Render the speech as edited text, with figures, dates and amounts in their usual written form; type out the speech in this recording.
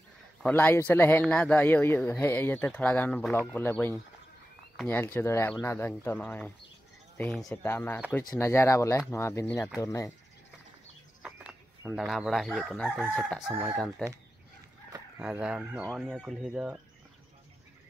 ᱦᱚᱞᱟ ᱟᱹᱭᱩᱵ ᱥᱮᱫ ᱞᱮ ᱦᱮᱡ ᱞᱮᱱᱟ, ᱟᱫᱚ ᱟᱹᱭᱩᱵ ᱟᱹᱭᱩᱵ ᱦᱮᱡ ᱤᱭᱟᱹᱛᱮ ᱛᱷᱚᱲᱟ ᱜᱟᱱ ᱵᱞᱚᱜ ᱵᱚᱞᱮ ᱵᱟᱹᱧ ᱧᱮᱞ ᱦᱚᱪᱚ ᱫᱟᱲᱮᱭᱟᱜ ᱵᱚᱱᱟ᱾ ᱟᱫᱚ ᱱᱤᱛᱚᱜ ᱱᱚᱜᱼᱚᱭ ᱛᱮᱦᱮᱧ ᱥᱮᱛᱟᱜ ᱨᱮᱱᱟᱜ ᱠᱩᱪ ᱱᱟᱡᱟᱨᱟ ᱵᱚᱞᱮ ᱱᱚᱣᱟ ᱵᱤᱱᱫᱤᱱ ᱟᱹᱛᱩ ᱨᱮᱱᱟᱜ ᱫᱟᱬᱟ ᱵᱟᱲᱟ ᱦᱩᱭᱩᱜ ᱠᱟᱱᱟ ᱛᱮᱦᱮᱧ ᱥᱮᱛᱟᱜ ᱥᱚᱢᱚᱭ ᱠᱟᱱᱛᱮ᱾ ᱟᱫᱚ ᱱᱚᱜᱼᱚ ᱱᱤᱭᱟᱹ ᱠᱩᱞᱦᱤ ᱫᱚ᱾